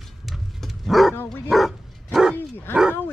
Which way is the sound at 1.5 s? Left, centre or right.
Centre.